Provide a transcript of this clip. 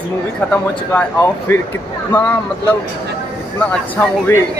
Movie खत्म हो चुका है और फिर कितना मतलब इतना अच्छा मूवी।